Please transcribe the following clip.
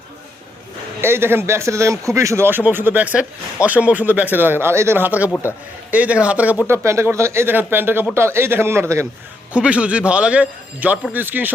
এই দেখেন ব্যাক সাইডে দেখেন, খুবই সুন্দর, অসম্ভব সুন্দর ব্যাক সাইড, অসম্ভব সুন্দর ব্যাক সাইড দেখেন। আর এই দেখেন হাতের কাপড়টা, এই দেখেন হাতের কাপড়টা, প্যান্টের কাপড়টা, এই দেখেন প্যান্টের কাপড়টা, আর এই দেখেন উনাটা দেখেন, খুবই সুন্দর। যদি ভালো লাগে ঝটপট স্ক্রিন।